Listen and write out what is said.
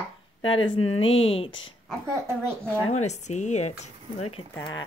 That is neat. I put it right here. I want to see it. Look at that.